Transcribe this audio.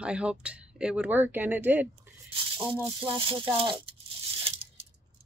I hoped it would work, and it did. Almost left without.